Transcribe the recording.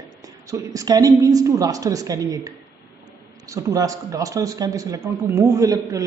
So scanning means to raster scanning it. So to raster scan this electron, to move the